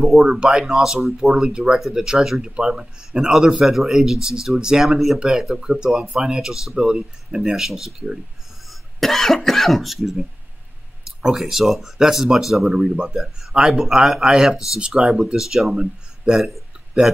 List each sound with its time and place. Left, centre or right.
0.0 s speech: centre
0.3 s speech: centre
8.6 s speech: centre
11.2 s speech: centre
13.2 s speech: centre